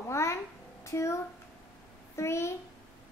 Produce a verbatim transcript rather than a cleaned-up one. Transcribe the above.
One, two, three.